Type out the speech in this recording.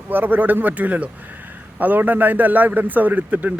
വേറെ പരിപാടിയൊന്നും പറ്റില്ലല്ലോ. അതുകൊണ്ട് തന്നെ അതിന്റെ എല്ലാ എവിഡൻസും അവർ എടുത്തിട്ടുണ്ട്.